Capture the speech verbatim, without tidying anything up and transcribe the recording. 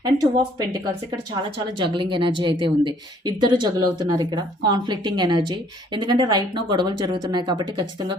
And two of pentacles, ఇక్కడ చాలా చాలా జగ్లింగ్ ఎనర్జీ అయితే ఉంది. ఇద్దరు జగుల్ అవుతున్నారు ఇక్కడ, కాన్ఫ్లిక్టింగ్ ఎనర్జీ. ఎందుకంటే రైట్ now గొడవలు జరుగుతున్నాయి కాబట్టి ఖచ్చితంగా.